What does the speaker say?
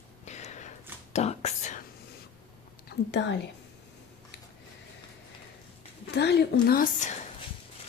Такс. Далі. Далі у нас.